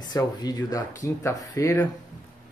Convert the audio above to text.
Esse é o vídeo da quinta-feira.